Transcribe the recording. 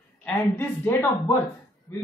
And this date of birth will